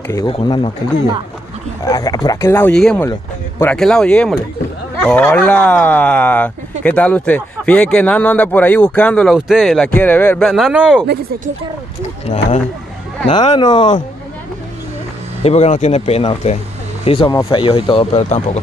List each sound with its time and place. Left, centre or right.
0.1 s speech: centre
1.9 s speech: centre
12.3 s speech: left
15.4 s speech: left